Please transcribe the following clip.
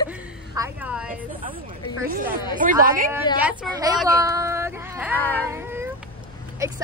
Hi guys. First day. Are we vlogging? Yes, we're vlogging. Hey vlog. Hey.